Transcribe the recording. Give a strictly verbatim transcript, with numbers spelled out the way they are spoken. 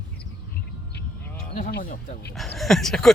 전혀 상관이 없다고 그러더라고요. 자꾸.